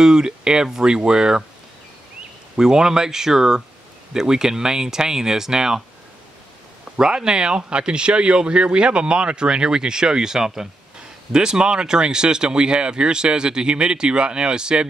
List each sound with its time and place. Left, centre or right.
0.0 s speech: centre
2.5 s speech: centre
7.0 s speech: centre